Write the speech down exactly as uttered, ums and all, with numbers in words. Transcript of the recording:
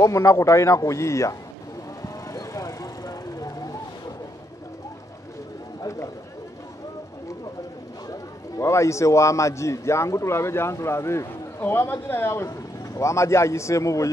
Omunaku talina kuyiiya. Wabayise w'amagi, jangu tulabe, jangu tulabe. Ow'amagi naye awese. Ow'amagi ayiseemu buyi.